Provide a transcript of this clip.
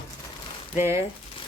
Ve